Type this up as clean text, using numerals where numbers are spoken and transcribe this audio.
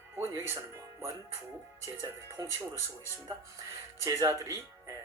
혹은 여기서는 뭐 门徒 제자들 통칭으로 쓰고 있습니다. 제자들이.